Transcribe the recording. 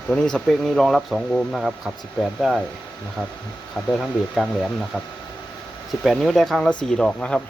ตัวนี้สเปคนี้รองรับ 2 โอห์มนะครับ ขับ 18 ได้นะครับ ขับได้ทั้งเบสกลางแหลมนะครับ 18 นิ้วได้ข้างละ 4 ดอกนะครับ